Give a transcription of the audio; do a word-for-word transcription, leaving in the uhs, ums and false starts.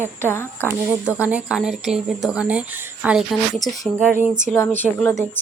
একটা কানের দোকানে, কানের ক্লিপের দোকানে। আর এখানে কিছু ফিঙ্গার রিং ছিল, আমি সেগুলো দেখছি।